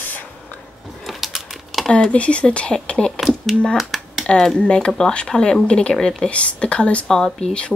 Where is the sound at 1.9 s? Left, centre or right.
Left.